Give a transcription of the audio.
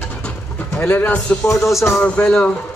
And let us support also our fellow.